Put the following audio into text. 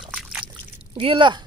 गेला.